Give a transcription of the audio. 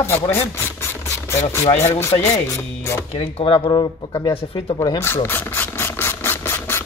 Por ejemplo. Pero si vais a algún taller y os quieren cobrar por cambiar ese filtro, por ejemplo,